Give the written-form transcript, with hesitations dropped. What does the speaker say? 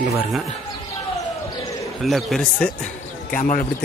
இங்கே பாருங்க, நல்ல பெருசு. கேமராவில் எப்படி.